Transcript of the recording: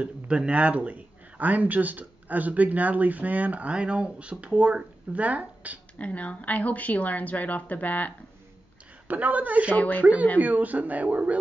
Benadlie. I'm just, as a big Natalie fan, I don't support that. I know. I hope she learns right off the bat. But no, then they showed previews and they were really